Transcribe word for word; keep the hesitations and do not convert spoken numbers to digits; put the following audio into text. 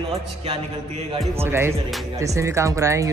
क्या निकलती है गाड़ी, बहुत अच्छी सो गाइस करेंगे इस गाड़ी को। जिसने भी काम कराया।